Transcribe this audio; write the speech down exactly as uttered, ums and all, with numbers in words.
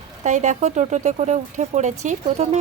তাই দেখো টোটোতে করে উঠে পড়েছি। প্রথমে।